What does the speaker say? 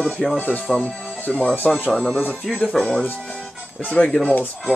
The Piantas from Super Mario Sunshine. Now there's a few different ones. Let's see if I can get them all.